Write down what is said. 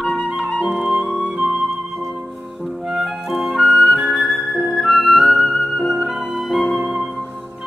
(no speech)